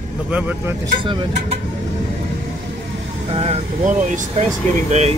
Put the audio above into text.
November 27, and tomorrow is Thanksgiving Day.